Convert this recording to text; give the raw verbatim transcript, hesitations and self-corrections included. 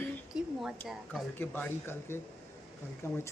কি মজা। কালকে বাড়ি, কালকে কালকে আমার।